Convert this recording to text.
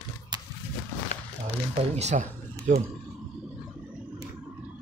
Yun pa yung isa. Yun.